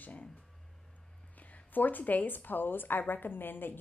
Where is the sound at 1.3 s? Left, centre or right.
Left.